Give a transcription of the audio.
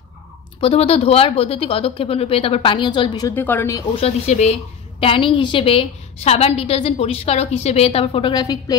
প্রথমত ধোয়ার বৈদ্যুতিক অধঃক্ষেপণ রূপে, তারপর পানীয় জল বিশুদ্ধকরণে, ঔষধ হিসেবে, ট্যানিং হিসেবে, সাবান ডিটারজেন্ট পরিষ্কারক হিসেবে, তারপর ফটোগ্রাফিক প্লেট।